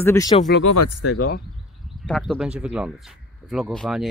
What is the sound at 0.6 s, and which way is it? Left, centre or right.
Speech, left.